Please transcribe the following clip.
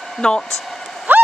Not.